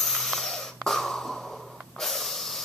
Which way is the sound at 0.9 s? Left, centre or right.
Centre.